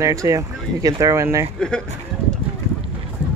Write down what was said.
There too. You can throw in there.